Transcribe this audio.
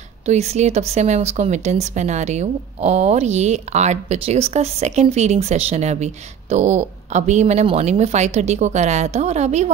तो इसलिए तब से मैं उसको मिटन्स पहना रही हूँ। और ये 8 बजे उसका second feeding session है अभी। तो अभी मैंने मॉर्निंग में 5:30 को कराया था और अभी।